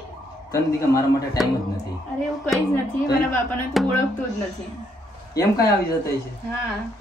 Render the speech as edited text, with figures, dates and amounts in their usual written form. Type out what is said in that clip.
તને દીકા મારા માટે ટાઈમ જ નથી. અરે એવું કઈ જ નથી, મારા બાપાને તું ઓળખતો જ નથી. એમ કઈ આવી જતા છે? હા.